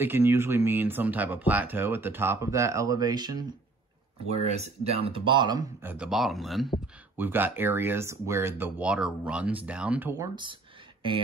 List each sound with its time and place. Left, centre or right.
0.0 s speech: centre
4.5 s speech: right